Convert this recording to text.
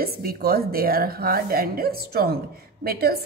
Because they are hard and strong. Metals.